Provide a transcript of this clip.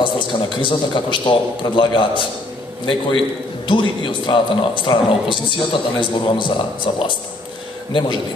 Разврска на кризата, како што предлагаат некои, дури и од страна на опозицијата, да не зборувам за власта. Не може да има.